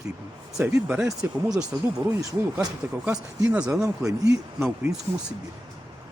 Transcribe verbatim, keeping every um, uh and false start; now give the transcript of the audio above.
Це від Берестя, по Мозир, Середу, Воронеж, Волгу, Каспій та Кавказ і на Зеленому Клині, і на українському Сибірі.